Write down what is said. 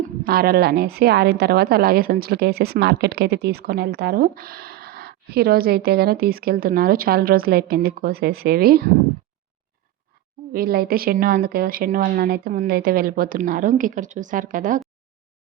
ఆరాలనేసి. ఆరిన తర్వాత అలాగే సంచులకి వేసేసి మార్కెట్కి అయితే తీసుకొని వెళ్తారు. ఈరోజు అయితే కనుక తీసుకెళ్తున్నారు. చాలా రోజులు అయిపోయింది కోసేసేవి. వీళ్ళైతే షన్ను, అందుకే షన్ను వాళ్ళ నాన్నైతే ముందైతే వెళ్ళిపోతున్నారు. ఇంక ఇక్కడ చూసారు కదా.